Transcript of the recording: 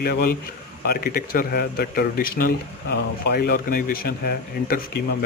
Level architecture है, the traditional file organisation है, इंटरस्कीमा।